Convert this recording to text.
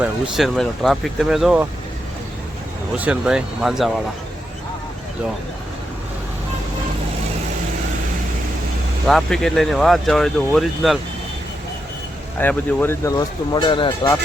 હુસેનભાઈનો traffic તમે જુઓ, હુસેનભાઈ માંજાવાળા જો ટ્રાફિક એટલે એની વાત જવાય તો ઓરિજિનલ અહીંયા બધી ઓરિજિનલ વસ્તુ મળે અને ટ્રાફિક.